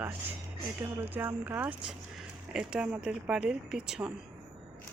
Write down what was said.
গাছ, এটা হলো জাম গাছ, এটা আমাদের বাড়ির পিছন।